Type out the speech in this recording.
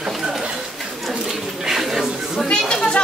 Покиньте, пожалуйста.